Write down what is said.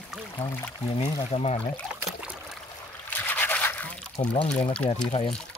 เรียงนี้เราจะมาไหม ผมร่อนเรียงละกี่นาทีไฟเอ็ม?